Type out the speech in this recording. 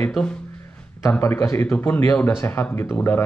Itu tanpa dikasih itu pun dia udah sehat gitu, udara.